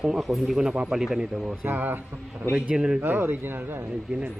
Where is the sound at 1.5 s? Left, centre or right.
Right.